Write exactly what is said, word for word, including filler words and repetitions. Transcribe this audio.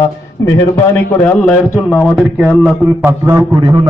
মেহেরবানি করে আল্লাহ এর জন্য আমাদেরকে আল্লাহ তুমি পাকড়াও করিও না।